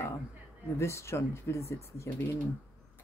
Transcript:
Ihr wisst schon, ich will das jetzt nicht erwähnen.